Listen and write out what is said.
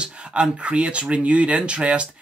and creates renewed interest.